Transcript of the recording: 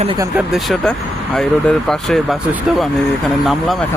এখানকার দৃশ্যটা, হাই রোডের পাশে বাস স্টপ। আমি এখানে নামলাম।